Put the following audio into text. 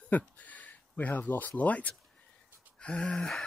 We have lost light.